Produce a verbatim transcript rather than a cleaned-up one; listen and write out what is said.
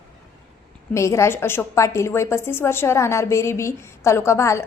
मेघराज अशोक पाटील, वय पस्तीस वर्ष, राहणार बेरीबी, तालुका भाल.